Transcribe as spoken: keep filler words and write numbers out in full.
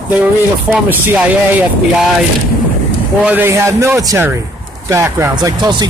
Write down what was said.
They were either former C I A, F B I, or they had military backgrounds, like Tulsi.